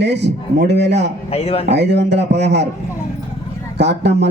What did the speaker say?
3516. Katnam.